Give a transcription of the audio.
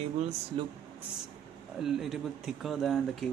Cables looks a little bit thicker than the cable.